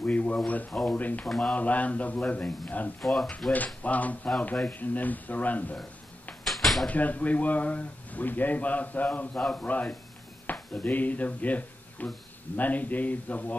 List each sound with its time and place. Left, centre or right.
0.0 s a sound: left
0.5 s speech: left
1.2 s speech: centre
1.5 s speech: left
3.0 s speech: centre
3.5 s speech: left
6.4 s a sound: centre
6.9 s speech: left